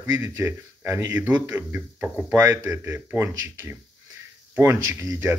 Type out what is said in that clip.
Видите, они идут, покупают эти пончики. Пончики едят.